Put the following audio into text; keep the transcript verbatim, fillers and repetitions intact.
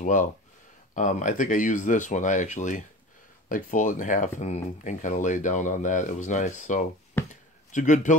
Well. Um, I think I used this one. I actually like folded it in half and, and kinda laid down on that. It was nice. So it's a good pillow.